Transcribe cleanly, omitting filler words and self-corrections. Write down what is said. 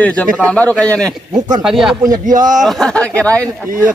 Jam tangan baru kayaknya nih. Hadiah. Bukan, Oh, punya dia. Kirain. Iya.